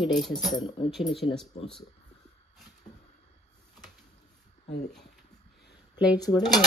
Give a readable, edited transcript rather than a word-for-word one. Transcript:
వేసేస్తాను, చిన్న చిన్న స్పూన్స్. అది ప్లేట్స్ కూడా.